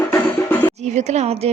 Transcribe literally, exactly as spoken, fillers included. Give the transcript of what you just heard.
ജീവിതത്തിൽ ആദ്യമായിട്ട്.